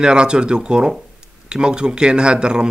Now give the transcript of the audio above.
Générateur de courant كما قلت لكم كاين هذا الرمز.